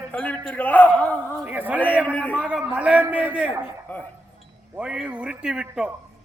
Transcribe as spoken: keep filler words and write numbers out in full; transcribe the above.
தள்ளிவிட்டீர்களா? நீங்க சொல்லிய வண்ணமாக மலை மீது போய் உருட்டி விட்டோம்.